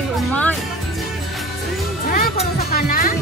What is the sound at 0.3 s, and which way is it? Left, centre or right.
Music, centre.